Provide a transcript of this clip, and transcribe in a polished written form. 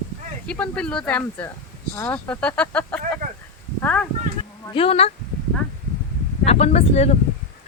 ही पण पिल्लूच आहे आमचं. हा, घेऊ ना आपण बसलेलो.